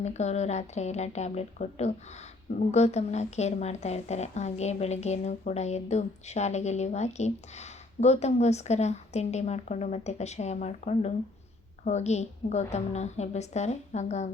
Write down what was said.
ಅವರು ರಾತ್ರಿ ಎಲ್ಲ ಟ್ಯಾಬ್ಲೆಟ್ ಕೊಟ್ಟು ಗೌತಮ್ನ ಕೇರ್ ಮಾಡ್ತಾ ಇರ್ತಾರೆ. ಹಾಗೆ ಬೆಳಗ್ಗೆನೂ ಕೂಡ ಎದ್ದು ಶಾಲೆಗೆ ಲೀವ್ ಹಾಕಿ ಗೌತಮ್ಗೋಸ್ಕರ ತಿಂಡಿ ಮಾಡಿಕೊಂಡು ಮತ್ತು ಕಷಾಯ ಮಾಡಿಕೊಂಡು ಹೋಗಿ ಗೌತಮ್ನ ಎಬ್ಬಿಸ್ತಾರೆ. ಆಗ.